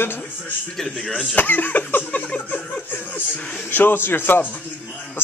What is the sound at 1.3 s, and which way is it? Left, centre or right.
Cough, left.